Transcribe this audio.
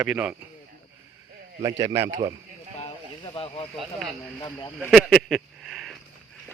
พี่น้อง หลังจากน้ำท่วม ปลาเห็นแต่ปลาคอตัวตั้งแต่ดำแหลม